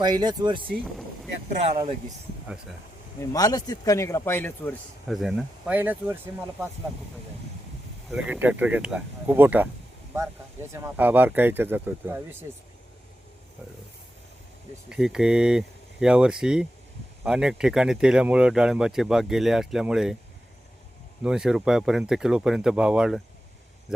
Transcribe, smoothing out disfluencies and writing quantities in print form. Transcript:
पहिल्याच वर्षी ट्रॅक्टर आला लगेच. असं. म्हणजे मालच तितका निघाला पहिल्याच वर्षी. असं आहे ना? पहिल्याच वर्षी मला 5 लाख रुपये झाले. लगेच ट्रॅक्टर घेतला कुबोटा? बारका याच्या माप. हा, बारका याच्यात जातो तो. हा, विशेष विशेष. ठीक आहे. यावर्षी अनेक ठिकाणी तेलामुळं डाळिंबाचे बाग गेले असल्यामुळे 200 रुपयापर्यंत किलोपर्यंत भाववाढ.